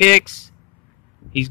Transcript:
Kicks. He's